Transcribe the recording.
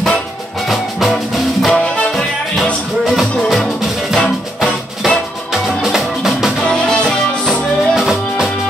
That is crazy.